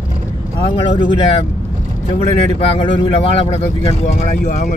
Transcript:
அவங்கள ஒரு கிலோ செவிலன் அடிப்பாங்க, ஒரு கிலோ வாழைப்பழத்தை தூக்கி போவாங்க. ஐயோ அவங்க.